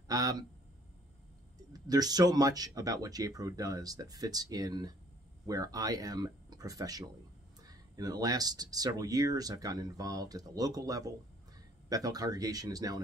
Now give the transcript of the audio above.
There's so much about what JPro does that fits in where I am professionally. In the last several years, I've gotten involved at the local level. Bethel Congregation is now an